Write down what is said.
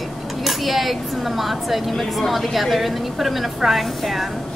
You get the eggs and the matzah and you mix them all together, and then you put them in a frying pan.